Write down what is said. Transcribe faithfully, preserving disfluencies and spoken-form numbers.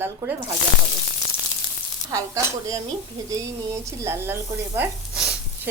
লাল করে ভাজা হবে। হালকা করে আমি ভেজেই নিয়েছি লাল লাল করে। এবার।